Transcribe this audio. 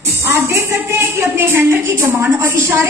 आप देख सकते हैं कि अपने हैंडलर की कमान और इशारे।